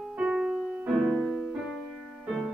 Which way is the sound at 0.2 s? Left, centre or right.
Right.